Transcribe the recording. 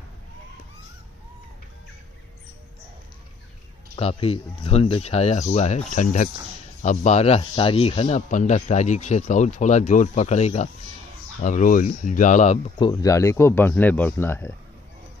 काफ़ी धुंध छाया हुआ है, ठंडक। अब 12 तारीख है ना, 15 तारीख से तो और थोड़ा जोर पकड़ेगा। अब रोज़ जाड़े को बढ़ना है।